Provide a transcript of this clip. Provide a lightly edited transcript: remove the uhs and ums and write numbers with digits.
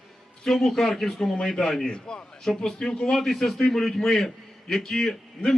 В цьому Харківському майдані, щоб поспілкуватися з тими людьми, які не